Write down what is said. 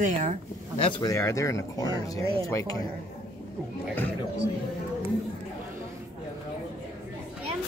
They are. That's where they are. They're in the corners here. That's why you can't.